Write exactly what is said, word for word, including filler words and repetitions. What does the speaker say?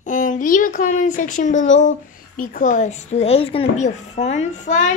And leave a comment section below because today is gonna be a fun, fun.